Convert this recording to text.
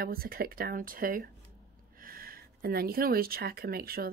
Able to click down to, and then you can always check and make sure.